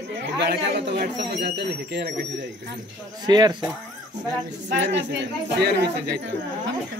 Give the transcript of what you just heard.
बड़का का तो व्हाट्सएप पर जाते नहीं, के ना कैसे जाई? शेयर से। शेयर में से जाई।